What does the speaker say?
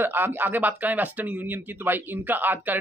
आगे बात करें वेस्टर्न यूनियन की, तो भाई इनका आज का रेट।